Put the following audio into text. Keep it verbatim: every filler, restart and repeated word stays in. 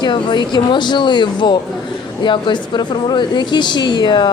Які, можливо, якось переформулюють, які ще є.